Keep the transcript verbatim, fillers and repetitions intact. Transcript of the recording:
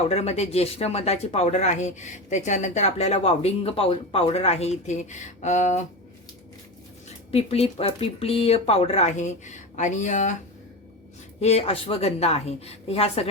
पावडरमध्ये ज्येष्ठमधाची पावडर आहे, त्याच्यानंतर आपल्याला वावडिंग पाव पावडर आहे इथे, अ, पिपली पिपली पावडर आहे आणि अ, हे अश्वगंधा आहे. तर ह्या सगळ्या.